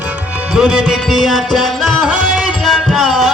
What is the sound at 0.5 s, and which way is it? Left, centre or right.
Music, centre.